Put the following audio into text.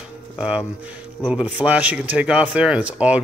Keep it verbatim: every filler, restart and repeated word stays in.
Um, a little bit of flash you can take off there, and it's all